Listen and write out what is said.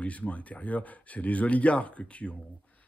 Intérieur, c'est les oligarques qui ont